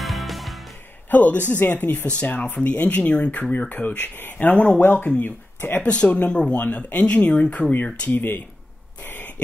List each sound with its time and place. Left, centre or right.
0.0 s music: centre
1.1 s speech: left
5.8 s speech: left
8.2 s speech: left
9.0 s a sound: left